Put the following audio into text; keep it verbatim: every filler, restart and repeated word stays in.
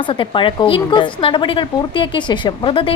മാസത്തെ പഴക്കവും. ഇൻക്വസ്റ്റ് നടപടികൾ പൂർത്തിയാക്കിയ ശേഷം മൃതദേഹം.